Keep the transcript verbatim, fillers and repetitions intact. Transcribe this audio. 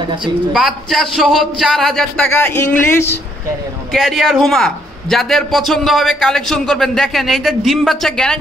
বাচ্চা সহ চার হাজার টাকা ইংলিশ ক্যারিয়ার হুমা। যাদের পছন্দ হবে কালেকশন করবেন। দেখেন এইটা ডিম বাচ্চা গ্যারান্টি।